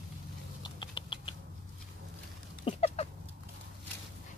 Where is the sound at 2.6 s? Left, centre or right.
Left.